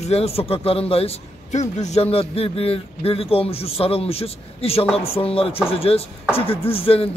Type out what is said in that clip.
Düzce'nin sokaklarındayız. Tüm Düzcemler birlik olmuşuz, sarılmışız. İnşallah bu sorunları çözeceğiz. Çünkü Düzce'nin